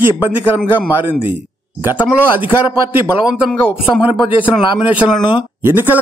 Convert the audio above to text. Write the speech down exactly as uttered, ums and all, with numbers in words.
ఇబ్బందికరంగా మారింది. గతంలో అధికార పార్టీ బలవంతంగా ఉపసంహరింపజేసిన నామినేషన్లను ఎన్నికల